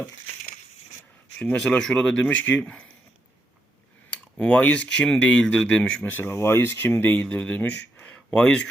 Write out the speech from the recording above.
Şimdi mesela şurada demiş ki vaiz kim değildir demiş mesela. Vaiz kim değildir demiş. Vaiz.